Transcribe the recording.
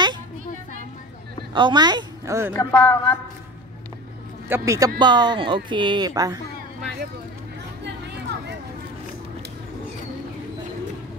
ออกไหมเออ กระบองครับ กระบี่กระบอง โอเคไป